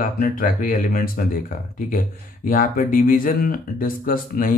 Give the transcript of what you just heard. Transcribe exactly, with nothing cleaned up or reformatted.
आपने ट्रैकरी एलिमेंट्स में देखा, ठीक है। यहाँ पे डिवीजन डिस्कस नहीं।